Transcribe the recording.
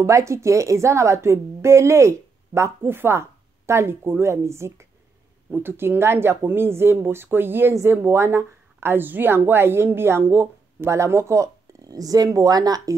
Alobaki ke eza na bato ebele bakufa ka likolo ya musique. Motu kingandi akomi nzembo, sikoyo ye nzembo wana azwi yango, ayembi yango mbala moko, nzembo wana.